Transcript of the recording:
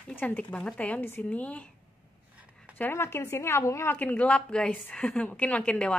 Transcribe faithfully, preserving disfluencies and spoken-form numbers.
Ini cantik banget Taeyeon di sini. Soalnya makin sini albumnya makin gelap, guys. Mungkin makin dewasa.